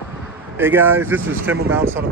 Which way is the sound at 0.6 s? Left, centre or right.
Centre.